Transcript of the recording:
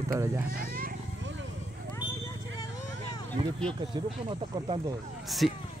Ya. Mire, tío Cachiro, cómo está cortando. Sí.